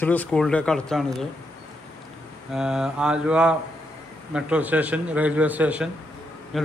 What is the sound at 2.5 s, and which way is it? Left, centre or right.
A man's voice, centre.